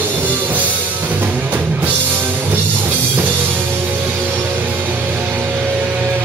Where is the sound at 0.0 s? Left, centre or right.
Right.